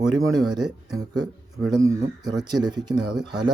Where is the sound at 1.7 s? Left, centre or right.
Centre.